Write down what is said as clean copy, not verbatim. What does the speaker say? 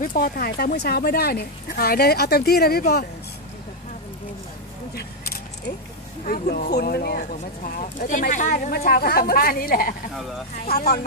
พี่ปอถ่ายตามเมื่อเช้าไม่ได้เนี่ยถ่ายเลยเอาเต็มที่เลยพี่ปอ เอ๊ะ คุ้นๆนะเนี่ย กว่าเมื่อเช้าเออทำไมท่าเมื่อเช้าก็ทำท่านี้แหละ เอาเหรอ ถ้าตอน